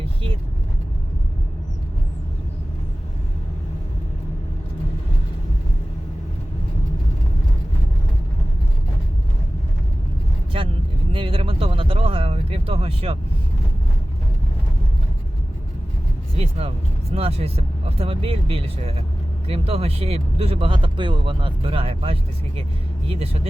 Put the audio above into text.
Хід. Ця невідремонтована дорога, крім того, що, звісно, зношується автомобіль більше, крім того, ще й дуже багато пилу вона збирає. Бачите, скільки їдеш один.